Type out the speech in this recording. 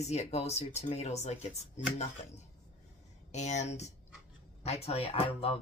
It goes through tomatoes like it's nothing. And I tell you, I love